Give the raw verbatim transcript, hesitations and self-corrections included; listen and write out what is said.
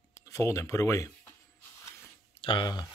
Fold and put away. Uh,